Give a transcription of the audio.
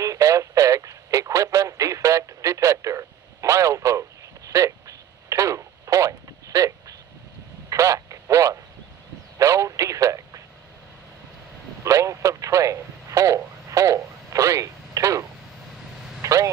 ESX Equipment Defect Detector. Milepost 6 2.6. Track 1. No defects. Length of train 4 4 3 2. Train.